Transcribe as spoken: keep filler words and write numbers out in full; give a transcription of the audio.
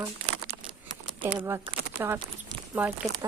E bak, marketten.